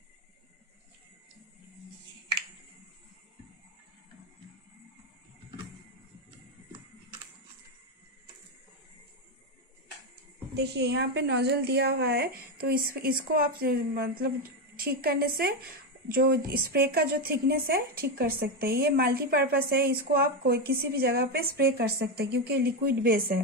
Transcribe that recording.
देखिए यहाँ पे नोजल दिया हुआ है, तो इसको आप मतलब ठीक करने से जो स्प्रे का जो थिकनेस है ठीक कर सकते हैं। ये मल्टीपर्पस है, इसको आप कोई किसी भी जगह पे स्प्रे कर सकते हैं क्योंकि लिक्विड बेस है।